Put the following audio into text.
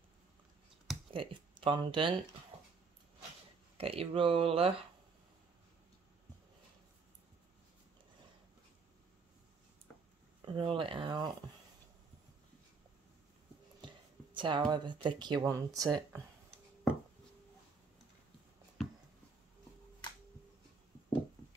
Get your fondant, get your roller, roll it out to however thick you want it.